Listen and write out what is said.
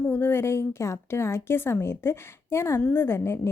മൂന്ന് പേരെയും ക്യാപ്റ്റൻ ആക്കിയ സമയത്ത് ഞാൻ അന്ന് തന്നെ.